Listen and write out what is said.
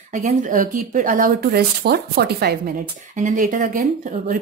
Again, keep it, allow it to rest for 45 minutes, and then later again